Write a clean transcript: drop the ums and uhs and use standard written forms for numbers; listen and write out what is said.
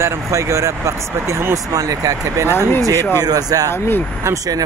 خوای گەورە بە قسمەتی هەموو مسلمان لێکا کە بێنە ئەم جێ پیرۆزە، ئەم شوێنە.